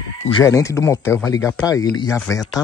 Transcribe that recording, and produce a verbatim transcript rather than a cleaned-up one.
O gerente do motel vai ligar pra ele e a véia tá